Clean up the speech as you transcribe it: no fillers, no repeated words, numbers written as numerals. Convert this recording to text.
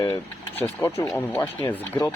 Przeskoczył on właśnie z groty.